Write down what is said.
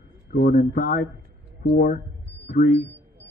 Going in 5, 4, 3,